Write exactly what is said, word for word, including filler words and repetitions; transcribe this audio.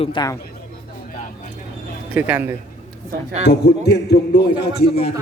ตูมตาม คือกันเลย ขอบคุณเที่ยงตรงด้วยนะทีมงาน